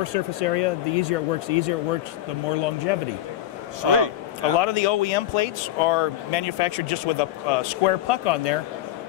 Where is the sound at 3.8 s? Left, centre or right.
Right.